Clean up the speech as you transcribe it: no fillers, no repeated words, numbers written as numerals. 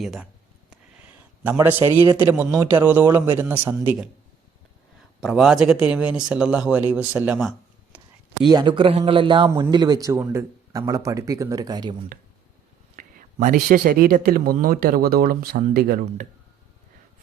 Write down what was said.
നമ്മുടെ ശരീരത്തിൽ 360ഓളം വരുന്ന സന്ധികൾ. പ്രവാചക തിരുമേനി സല്ലല്ലാഹു അലൈഹി വസല്ലമ ഈ അനുഗ്രഹങ്ങളെല്ലാം മുന്നിൽ വെച്ചുകൊണ്ട് നമ്മളെ പഠിപ്പിക്കുന്നൊരു കാര്യമുണ്ട്. മനുഷ്യ ശരീരത്തിൽ 360ഓളം സന്ധികളുണ്ട്.